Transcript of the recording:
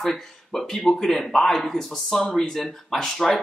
But people couldn't buy because for some reason my Stripe